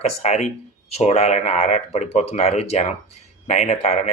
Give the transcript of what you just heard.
ఒక్కసారి చూడాలని ఆరాటపడిపోతున్నారు జనం. నయనతార.